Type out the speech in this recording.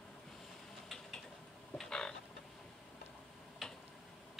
(no speech)